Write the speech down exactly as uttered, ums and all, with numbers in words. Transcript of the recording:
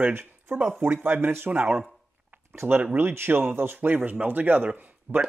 Fridge for about forty-five minutes to an hour to let it really chill and let those flavors melt together. But